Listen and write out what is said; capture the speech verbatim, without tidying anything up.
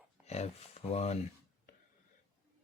F one.